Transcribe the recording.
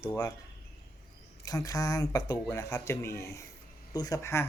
ตัว ข้างๆประตูนะครับ จะมี ตู้เสื้อผ้า